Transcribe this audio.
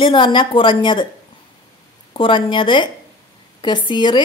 എന്ന് പറഞ്ഞാൽ കുറഞ്ഞത്, കുറഞ്ഞത്. കസീർ.